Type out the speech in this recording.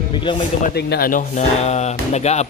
Biglang may dumating na ano na nag.